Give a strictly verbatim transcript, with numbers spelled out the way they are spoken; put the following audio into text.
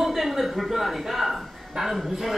때문에 불편하니까 나는 무선을.